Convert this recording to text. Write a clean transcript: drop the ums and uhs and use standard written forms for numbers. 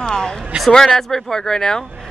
So we're in Asbury Park right now.